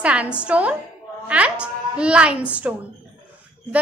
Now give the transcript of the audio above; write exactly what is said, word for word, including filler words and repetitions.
Sandstone and limestone. The